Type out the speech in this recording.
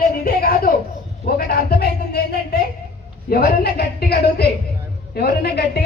ఇదే కాదు, ఒకటి అర్థమవుతుంది ఏంటంటే ఎవరన్నా గట్టిగా అడిగితే, ఎవరన్నా గట్టిగా.